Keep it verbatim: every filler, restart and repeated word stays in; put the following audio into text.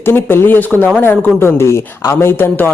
వ్యక్తిని పెళ్లి చేసుకుందామని అనుకుంటుంది. ఆమె ఇతనితో.